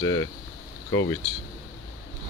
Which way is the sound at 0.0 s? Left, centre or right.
Centre.